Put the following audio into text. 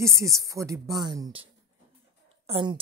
This is for the band and.